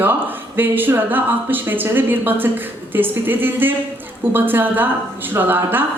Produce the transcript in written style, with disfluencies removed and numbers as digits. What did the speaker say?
Ve şurada 60 metrede bir batık tespit edildi. Bu batığa da şuralarda.